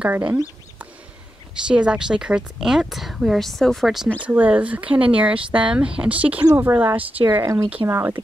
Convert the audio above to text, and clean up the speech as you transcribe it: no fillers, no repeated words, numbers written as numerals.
Garden. She is actually Kurt's aunt. We are so fortunate to live kind of nearish them, and she came over last year and we came out with the